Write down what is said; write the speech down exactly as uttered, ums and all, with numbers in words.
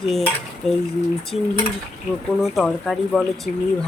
যে এই চিংড়ির কোনো তরকারি বলো, চিংড়ি।